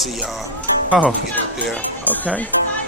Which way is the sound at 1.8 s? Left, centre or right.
Left.